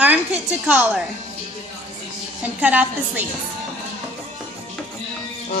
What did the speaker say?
Armpit to collar. And cut off the sleeves.